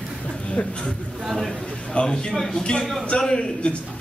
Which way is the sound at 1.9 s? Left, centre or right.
Left.